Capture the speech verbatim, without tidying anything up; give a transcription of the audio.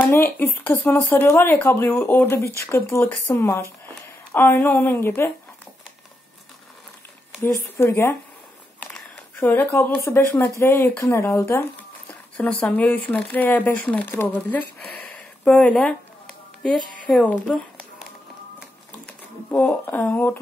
Hani üst kısmına sarıyorlar ya kabloyu, orada bir çıkıntılı kısım var. Aynı onun gibi bir süpürge. Şöyle kablosu beş metreye yakın herhalde. Sanırsam ya üç metre ya beş metre olabilir. Böyle bir şey oldu. Bu e, hortum.